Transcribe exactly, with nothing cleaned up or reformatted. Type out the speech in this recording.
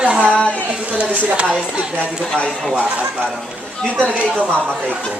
Lahat, hindi ko talaga sila kayang tignan, hindi ko kayang hawakan. Parang, yun talaga ikamamatay ko.